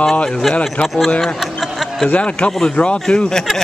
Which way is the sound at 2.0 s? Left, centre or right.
Left.